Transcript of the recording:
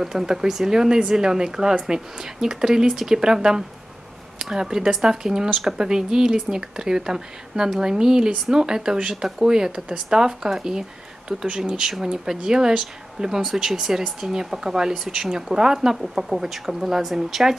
Вот он такой зеленый-зеленый, классный. Некоторые листики, правда, при доставке немножко повредились, некоторые там надломились, но это уже такое, это доставка, и тут уже ничего не поделаешь. В любом случае все растения паковались очень аккуратно, упаковочка была замечательная.